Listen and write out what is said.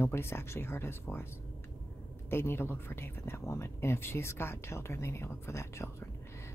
Nobody's actually heard his voice. They need to look for David and that woman. And if she's got children, they need to look for that children.